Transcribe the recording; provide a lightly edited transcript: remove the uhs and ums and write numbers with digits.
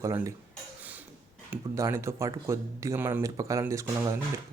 ఇప్పుడు దానితో పాటు కొద్దిగా మనం మిరపకాయలను తీసుకున్నాం కదండి.